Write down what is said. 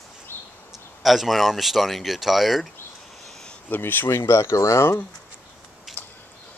As my arm is starting to get tired, let me swing back around.